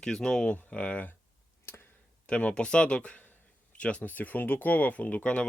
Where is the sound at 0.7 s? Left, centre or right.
Left.